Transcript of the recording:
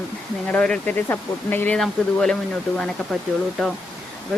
നിങ്ങളുടെ ഓരോരുത്തരുടെ സപ്പോർട്ട് ഉണ്ടെങ്കിലേ നമുക്ക് ഇതുപോലെ മുന്നോട്ട് പോകാനൊക്കെ പറ്റുള്ളൂ കേട്ടോ. അപ്പോൾ.